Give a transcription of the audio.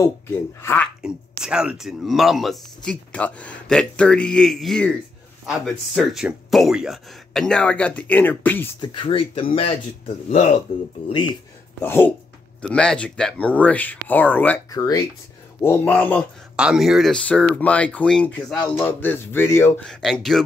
Smoking hot, intelligent Mamacita that 38 years I've been searching for you. And now I got the inner peace to create the magic, the love, the belief, the hope, the magic that Marish Horowiec creates. Well, Mama, I'm here to serve my queen because I love this video and good.